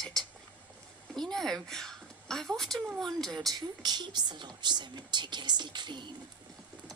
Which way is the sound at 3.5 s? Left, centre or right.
Right.